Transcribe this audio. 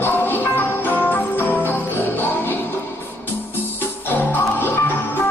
(no speech)